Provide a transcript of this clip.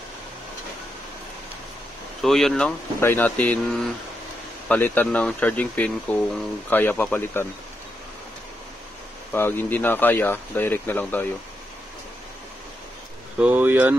So yan lang, try natin palitan ng charging pin kung kaya papalitan. Pag hindi na kaya, direct na lang tayo. So yan.